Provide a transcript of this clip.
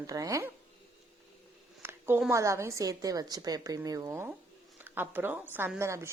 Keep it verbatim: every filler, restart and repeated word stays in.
பண்ணுறேன். கோமாதாவையும் சேர்த்தே வச்சுப்பேன் எப்பயுமேவும். அப்புறம் சந்தன அபிஷேகம்.